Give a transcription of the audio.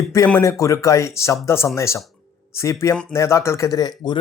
സിപിഎമ്മിന് കുരുക്കായി ശബ്ദ സന്ദേശം. സിപിഎം നേതാക്കൾക്കെതിരെ.